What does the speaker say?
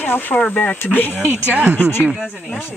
How far back to be. He does, too, doesn't he?